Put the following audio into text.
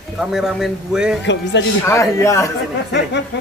Kameramen gue. Gak bisa juga. Ah iya. Sini, sini.